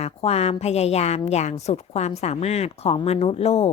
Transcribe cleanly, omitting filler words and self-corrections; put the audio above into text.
ความพยายามอย่างสุดความสามารถของมนุษย์โลก